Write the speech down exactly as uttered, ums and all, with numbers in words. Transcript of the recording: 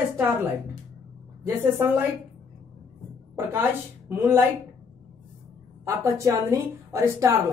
Starlight, जैसे sunlight प्रकाश, moonlight आपका चांदनी और स्टारलाइट।